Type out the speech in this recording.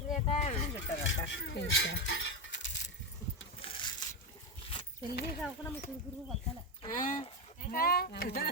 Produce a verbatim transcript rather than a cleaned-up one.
செல்விக்காவுக்கு நம்ம சுறுசுறுப்பு பத்தலை.